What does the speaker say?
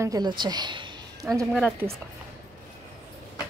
వెళ్ళి వచ్చాయి. అంజమ్మ గారు అది తీసుకో.